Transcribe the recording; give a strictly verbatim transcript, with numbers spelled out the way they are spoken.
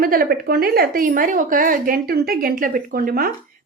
మీద పెట్టుకోండి, లేకపోతే ఈ మరి ఒక గంట ఉంటే గంటలో పెట్టుకోండి మా.